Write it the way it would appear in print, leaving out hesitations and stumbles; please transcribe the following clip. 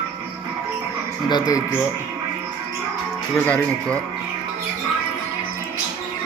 ഇതിന്റെ അകത്ത് വയ്ക്കുക, ഇവിടെ കറി മുക്കുക.